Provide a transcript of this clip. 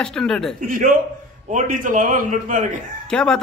Standard है। यो Audi चलावा helmet पहन के। क्या बात।